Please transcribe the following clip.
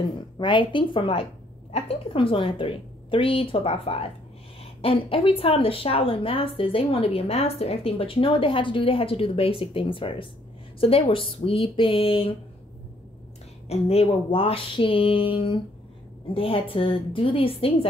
Right? I think it comes on at 3 to about 5. And every time the Shaolin masters, they want to be a master, everything. But you know what they had to do? They had to do the basic things first. So they were sweeping and they were washing and they had to do these things.